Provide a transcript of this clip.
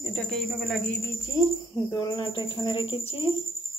এটাকে এইভাবে লাগিয়ে দিয়েছি, দোলনাটা এখানে রেখেছি।